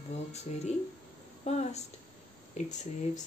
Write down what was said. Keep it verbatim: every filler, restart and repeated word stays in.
Works very fast. It saves.